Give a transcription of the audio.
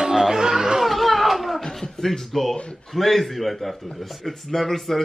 Things go crazy right after this. It's never said.